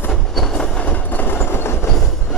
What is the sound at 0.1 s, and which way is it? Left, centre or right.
Train, centre.